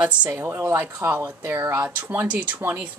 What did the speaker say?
Let's see, what will I call it? Their 2020